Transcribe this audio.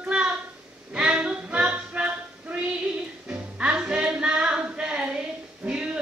Clock, and the clock struck 3. I said, now, Daddy, you.